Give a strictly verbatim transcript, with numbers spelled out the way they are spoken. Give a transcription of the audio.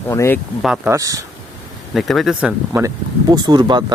অনেক বাতাস দেখতে পাইতেছেন, মানে প্রচুর বাতাস।